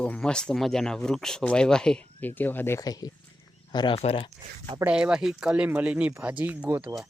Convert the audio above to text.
મસ્ત મજાના વૃક્ષો વાવ્યા છે, એ કેવા દેખાય છે હરા ભરા. આપણે આવ્યા છીએ કલીમલીની ભાજી ગોતવા.